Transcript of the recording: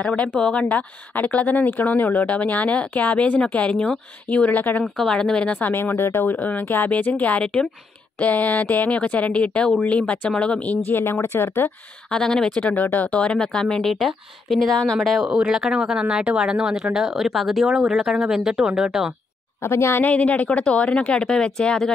എവിടെയും പോകണ്ട, അടുക്കള തന്നെ നിൽക്കണമെന്നേ ഉള്ളൂ കേട്ടോ. അപ്പോൾ ഞാൻ ക്യാബേജിനൊക്കെ അരിഞ്ഞു. ഈ ഉരുളക്കിഴങ്ങൊക്കെ വഴന്ന് വരുന്ന സമയം കൊണ്ട് കേട്ടോ. ക്യാബേജും ക്യാരറ്റും തേങ്ങയൊക്കെ ചിരണ്ടിയിട്ട് ഉള്ളിയും പച്ചമുളകും ഇഞ്ചിയും എല്ലാം കൂടെ ചേർത്ത് അതങ്ങനെ വെച്ചിട്ടുണ്ട് കേട്ടോ, തോരൻ വെക്കാൻ വേണ്ടിയിട്ട്. പിന്നെ ഇതാ നമ്മുടെ ഉരുളക്കിഴങ്ങൊക്കെ നന്നായിട്ട് വഴന്ന് വന്നിട്ടുണ്ട്. ഒരു പകുതിയോളം ഉരുളക്കിഴങ്ങ് വെന്തിട്ടുമുണ്ട് കേട്ടോ. അപ്പോൾ ഞാൻ ഇതിന്റെ ഇടയ്ക്കൂടെ തോരനൊക്കെ അടുപ്പിൽ വെച്ചേ. അത്.